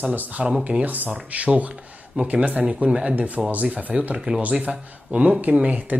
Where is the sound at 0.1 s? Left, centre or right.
Right.